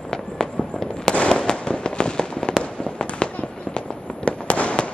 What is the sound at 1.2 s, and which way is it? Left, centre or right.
Fireworks, left.